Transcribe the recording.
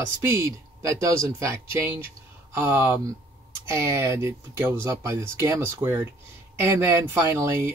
Speed, that does in fact change, and it goes up by this gamma squared. And then finally,